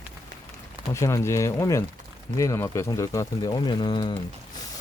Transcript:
혹시나 이제 오면 내일 아마 배송될 것 같은데 오면은.